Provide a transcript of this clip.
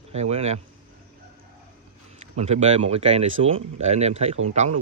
Thấy không quý anh em? Mình phải bê một cái cây này xuống để anh em thấy khoảng trống đó.